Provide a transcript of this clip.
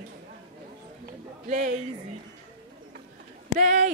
Lazy.